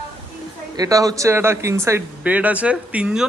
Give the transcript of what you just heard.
এটা হচ্ছে একটা king side bed আছে, তিনজন।